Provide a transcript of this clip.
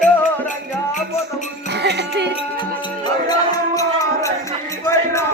రంగా పోత.